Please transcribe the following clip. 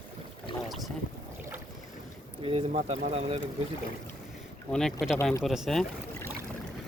ফেলা হচ্ছে। এই যে মাথা মাথা আমাদের একটু বেশি দাও। অনেক কয়টা পাইম পড়েছে।